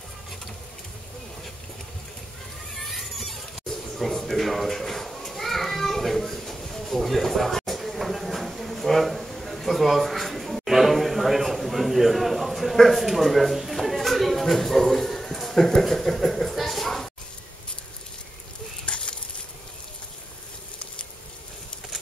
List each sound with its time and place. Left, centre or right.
2.7 s squeal: centre
4.0 s children playing: centre
18.9 s a sound: left